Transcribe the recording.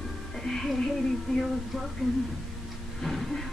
Hades deal is broken.